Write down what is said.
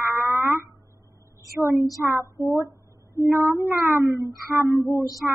ชนชาวพุทธ น้อมนำธรรมบูชา